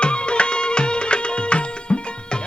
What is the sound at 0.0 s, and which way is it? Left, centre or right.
Music, left.